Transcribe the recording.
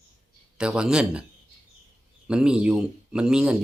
แต่ว่าเงินน่ะ มันมีอยู่ มันมีเงิน